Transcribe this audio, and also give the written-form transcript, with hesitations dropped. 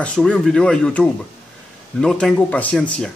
Subir un video a YouTube. No tengo paciencia.